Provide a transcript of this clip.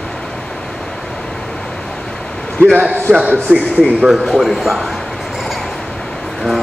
Get Acts chapter 16, verse 25.